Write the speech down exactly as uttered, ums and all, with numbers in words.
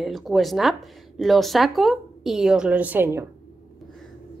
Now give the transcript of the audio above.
Q-Snap, lo saco y os lo enseño.